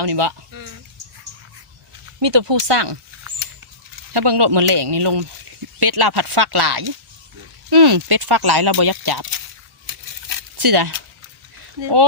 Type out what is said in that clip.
เอานี่บ่ มีตัวผู้สั่ง ถ้าเบิ่งโลดมื้อแลงนี่ลง เป็ดลาวผัดฟักหลาย เป็ดฟักหลาย ลาวบ่อยากจับ สิจ้ะ โอ